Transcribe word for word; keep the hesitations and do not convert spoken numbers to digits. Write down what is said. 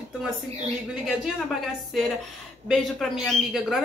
Estão assim comigo, ligadinha na bagaceira. Beijo pra minha amiga Glória.